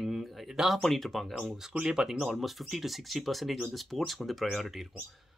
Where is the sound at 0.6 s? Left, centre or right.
Centre.